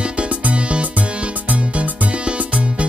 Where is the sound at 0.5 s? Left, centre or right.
Right.